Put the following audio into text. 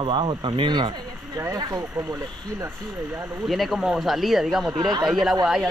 Abajo también la... Ya es como la esquina así, ya lo último. Tiene como salida, digamos, directa. Ahí el agua ahí.